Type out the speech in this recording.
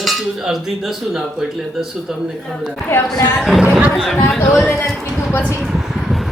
દસું અડધી દસું ના આપો એટલે દસું તમને ખબર. આપણે આ તો ઓલેને કીધું પછી.